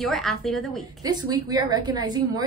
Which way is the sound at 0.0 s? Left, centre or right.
Centre.